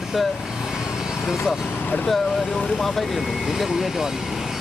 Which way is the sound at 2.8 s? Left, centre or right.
Centre.